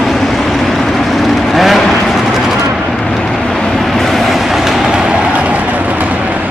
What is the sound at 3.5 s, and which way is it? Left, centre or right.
Vehicle, centre.